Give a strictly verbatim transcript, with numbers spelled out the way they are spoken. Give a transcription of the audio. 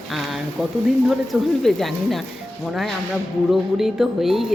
আর কতদিন ধরে চলবে জানি না, মনে হয় আমরা বুড়ো বুড়ি তো হয়েই।